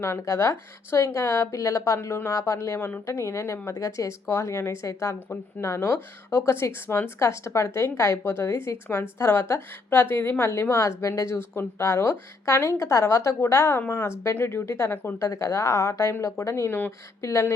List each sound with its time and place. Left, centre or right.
0.0 s a woman's voice: left